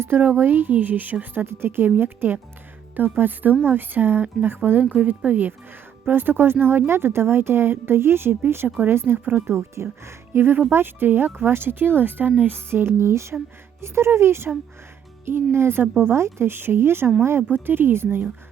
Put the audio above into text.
Здорової їжі, щоб стати таким, як ти? Топаз задумався на хвилинку і відповів: "Просто кожного дня додавайте до їжі більше корисних продуктів, і ви побачите, як ваше тіло стане сильнішим і здоровішим. І не забувайте, що їжа має бути різною."